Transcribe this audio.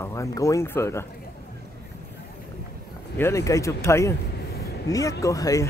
I'm going further。而家你繼續睇啊，呢一個係。